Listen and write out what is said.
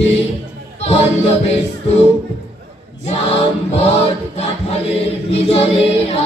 পল্লবের স্তূপ, জাম বট কাঁঠালের বিজলের।